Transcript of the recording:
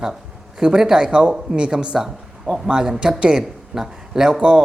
ครับคือประเทศไทยเขามีคำสั่งออกมาอย่างชัดเจนนะแล้วก็